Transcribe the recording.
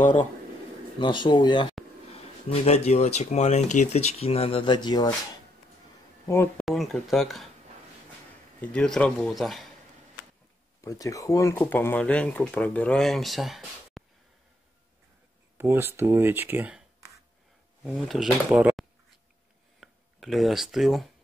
Пару нашел я недоделочек, маленькие тычки надо доделать. Вот потихоньку так идет работа. Потихоньку, помаленьку пробираемся по стоечке. Вот уже пора. Клей остыл.